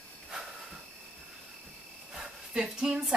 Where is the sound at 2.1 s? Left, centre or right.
Centre.